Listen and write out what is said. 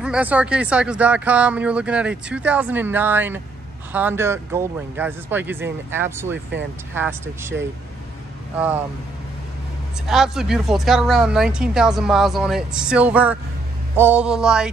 From srkcycles.com, and you're looking at a 2009 Honda Goldwing. Guys, this bike is in absolutely fantastic shape. It's absolutely beautiful. It's got around 19,000 miles on it. Silver, all the lights.